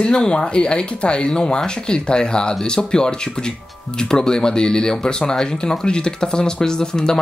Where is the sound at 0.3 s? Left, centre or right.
Left.